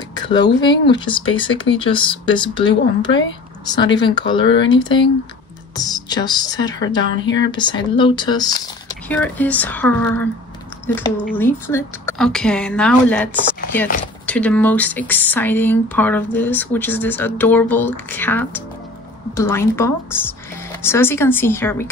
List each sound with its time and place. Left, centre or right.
0.1 s a sound: centre
0.6 s speech: centre
11.3 s speech: centre